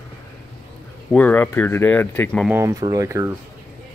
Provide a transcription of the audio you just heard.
We're up here today. I had to take my mom for like her